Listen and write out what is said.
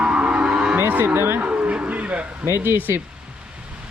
เมตร 10ได้ไหม เมตร 20